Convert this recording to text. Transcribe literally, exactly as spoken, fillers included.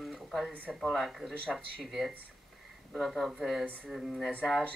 Upálil se Polák Ryszard Siwiec. Bylo to v září.